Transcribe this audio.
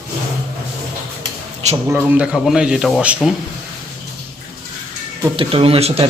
সবগুলো রুম দেখাবো না, এই যে এটা ওয়াশরুম। প্রত্যেকটা রুমের সাথে।